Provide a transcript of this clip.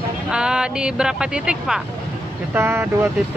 Di berapa titik, Pak? Kita dua titik.